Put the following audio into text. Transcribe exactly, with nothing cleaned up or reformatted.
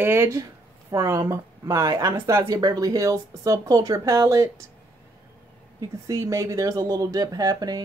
Edge from my Anastasia Beverly Hills Subculture palette. You can see maybe there's a little dip happening.